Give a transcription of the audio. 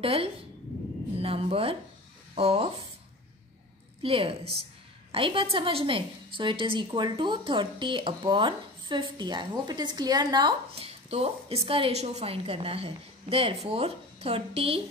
Total number of players. आई बात समझ में? So it is equal to 30 upon 50. I hope it is clear now. तो इसका ratio find करना है। Therefore 30।